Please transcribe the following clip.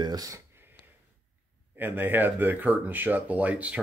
This, and they had the curtain shut, the lights turned.